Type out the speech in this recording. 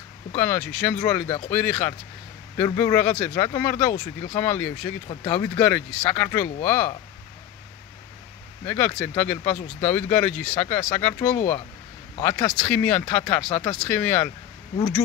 უკანალში შემძვრალი და ყვირი ხართ ბევრ-ბევრ რაღაცებს, რატომ არ დაუსვით ილხამ ალიევს შეკითხვა დავით გარეჯი საქართველოა? მე გაგცემთ აგერ პასუხს, დავით გარეჯი საქართველოა. 1000 ცხიმიან თათარს, 1000 ცხიმიან.